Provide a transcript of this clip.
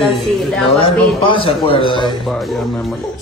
Sí, la papita. Papá se acuerda. Papá, ya me.